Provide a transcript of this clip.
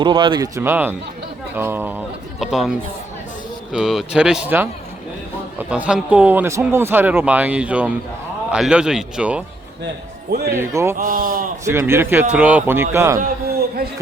물어봐야 되겠지만 어떤 그 재래시장 어떤 상권의 성공 사례로 많이 좀 알려져 있죠. 그리고 지금 이렇게 들어보니까.